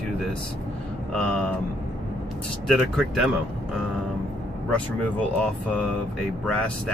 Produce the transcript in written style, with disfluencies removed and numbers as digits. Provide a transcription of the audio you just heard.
Do this. Just did a quick demo. Rust removal off of a brass.